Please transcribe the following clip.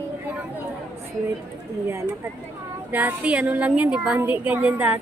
Sweet. Ayan. Dati, ano lang yan, di ba? Hindi ganyan dati.